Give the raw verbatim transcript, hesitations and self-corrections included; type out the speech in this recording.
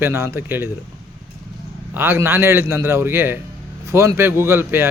ಪೇನಾ ಅಂತ ಕೇಳಿದರು. ಆಗ ನಾನು ಹೇಳಿದ್ನಂದ್ರೆ ಅವ್ರಿಗೆ PhonePe, Google pay.